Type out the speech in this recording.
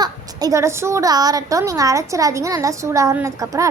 இதோட சூடு ஆறட்டும், நீங்கள் அரைச்சிடாதீங்க. நல்லா சூடு ஆறுனதுக்கப்புறம்.